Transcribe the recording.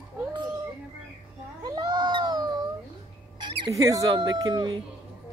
Hello. He's all licking me.